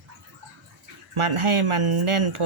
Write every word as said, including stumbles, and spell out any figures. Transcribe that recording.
มัดให้มันแน่นพอ